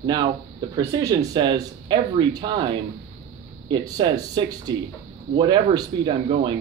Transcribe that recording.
Now, the precision says every time it says 60, whatever speed I'm going,